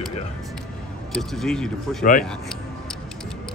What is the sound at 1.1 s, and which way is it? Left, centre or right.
Speech, centre.